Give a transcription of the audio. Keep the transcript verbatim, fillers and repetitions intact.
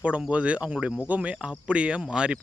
போடும்போது அவங்களுடைய முகமே அப்படியே மாறி.